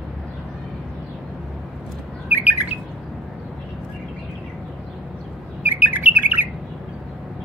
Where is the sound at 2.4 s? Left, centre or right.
Right.